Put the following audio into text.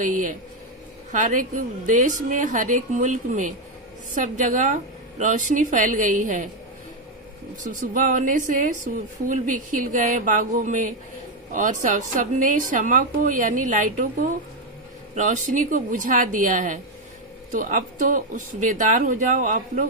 गई है। हर एक देश में, हर एक मुल्क में सब जगह रोशनी फैल गई है। सुबह होने से फूल भी खिल गए बागों में और सब ने शमा को यानी लाइटों को, रोशनी को बुझा दिया है। तो अब तो उस बेदार हो जाओ आप लोग।